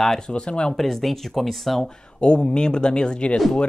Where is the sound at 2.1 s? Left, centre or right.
Left.